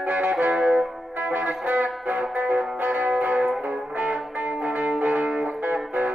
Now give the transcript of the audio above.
(no speech)